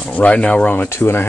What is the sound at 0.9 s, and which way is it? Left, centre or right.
Speech, left.